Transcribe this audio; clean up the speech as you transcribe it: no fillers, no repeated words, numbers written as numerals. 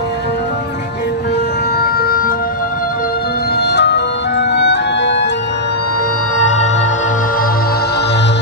(no speech)